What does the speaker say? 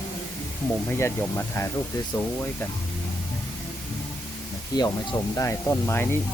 มุมให้ญาติโยมมาถ่ายรูปสวยๆกัน มาเที่ยวมาชมได้ต้นไม้นี้